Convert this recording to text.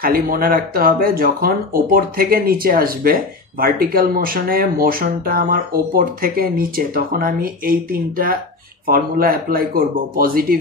খালি মনে রাখতে হবে, যখন ওপর থেকে নিচে আসবে, ভার্টিক্যাল মোশনে মোশনটা আমার ওপর থেকে নিচে, তখন আমি এই তিনটা ফর্মুলা অ্যাপ্লাই করব, পজিটিভ।